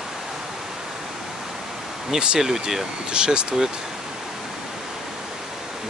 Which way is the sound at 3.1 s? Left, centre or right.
Right.